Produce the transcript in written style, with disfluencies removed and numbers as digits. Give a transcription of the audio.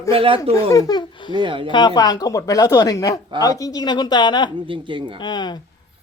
ไปแล้วตัวเนี่ยอย่างเนี้ย ค่าฟางก็หมดไปแล้วตัวหนึ่งนะ ครับ เอาจริง ๆ นะคุณตานะ จริงๆอ่ะ อ่า